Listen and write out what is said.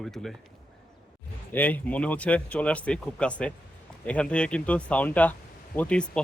ছবি তুলে। এই মনে হচ্ছে চলে আসছি খুব কাছে। এখান থেকে কিন্তু সাউন্ডটা অতি স্পষ্ট।